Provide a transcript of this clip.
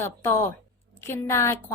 ติบโตขึ้นได้